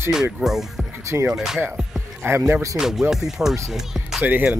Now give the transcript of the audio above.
Continue to grow and continue on that path. I have never seen a wealthy person say they had